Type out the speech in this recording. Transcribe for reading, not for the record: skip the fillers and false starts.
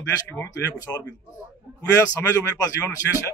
देश की भूमि तुझे कुछ और भी दूं। पूरे समय जो मेरे पास जीवन में शेष है।